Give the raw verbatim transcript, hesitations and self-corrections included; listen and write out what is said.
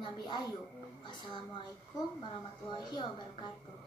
Nabi Ayub. Wassalamualaikum warahmatullahi wabarakatuh.